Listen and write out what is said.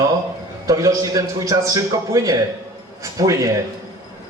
No, to widocznie ten twój czas szybko płynie. Wpłynie.